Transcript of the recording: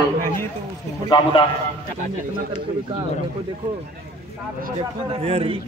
गामुदा। देखो देखो।